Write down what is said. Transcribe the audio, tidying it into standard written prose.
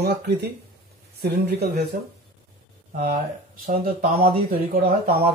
আকৃতি cylindrical vessel, সাধারণত তামা দিয়ে তৈরি করা হয়। তামার।